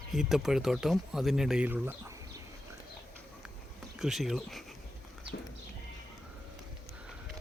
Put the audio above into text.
ഈത്തപ്പഴത്തോട്ടവും അതിനിടയിലുള്ള കൃഷികളും.